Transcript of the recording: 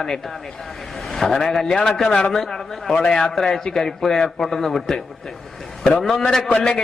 അങ്ങനെ കല്യാണമൊക്കെ നടന്ന് ഓളെ യാത്ര അയച്ച് കരിപ്പൂർ എയർപോർട്ടിൽ നിന്ന് വിട്ട് ഒരു 1.5 കൊല്ലം.